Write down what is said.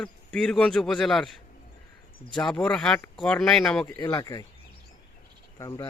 পীরগঞ্জ উপজেলার জাবরহাট কর্নাই নামক এলাকায়। তা আমরা